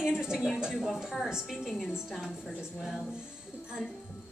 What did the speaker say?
Interesting YouTube of her speaking in Stanford as well. And